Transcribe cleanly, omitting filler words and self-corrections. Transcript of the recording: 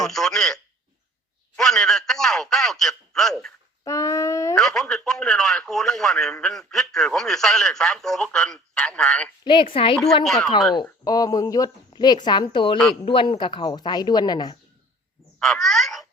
สูตรนี่งวดนี้ได้997เลย ป้า เดี๋ยวผมติดป้อยหน่อยๆครูเรื่องว่านี่เป็นพิษคือผมสิใส่เลขสามตัวบ่เกินสามหาง เลขสายด่วนกับเขาอเมืองยศเลขสามตัวเลขด่วนกับเขาสายด่วนน่ะนะ ครับ